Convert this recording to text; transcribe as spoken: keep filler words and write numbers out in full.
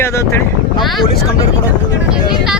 ಅದು ಅಂತೇಳಿ. ನಾವು ಪೊಲೀಸ್ ಕಂಪ್ಲೇಂಟ್ ಕೊಡೋಕೆ.